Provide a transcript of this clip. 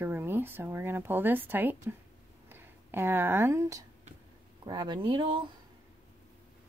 So we're going to pull this tight and grab a needle.